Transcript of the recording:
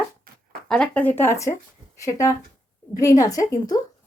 আর একটা যেটা আছে সেটা গ্রিন আছে, কিন্তু।